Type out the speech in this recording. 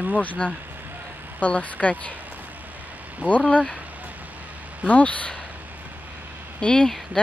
Можно полоскать горло, нос и